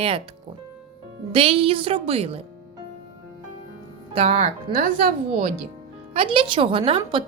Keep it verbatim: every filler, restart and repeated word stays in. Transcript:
Де її зробили? Так, на заводі. А для чого нам потрібно?